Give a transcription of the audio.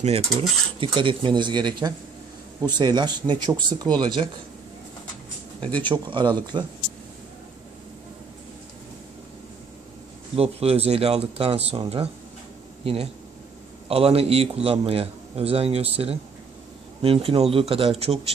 Yapıyoruz. Dikkat etmeniz gereken, bu sayılar ne çok sıkı olacak ne de çok aralıklı. Loplu özeli aldıktan sonra yine alanı iyi kullanmaya özen gösterin. Mümkün olduğu kadar çok.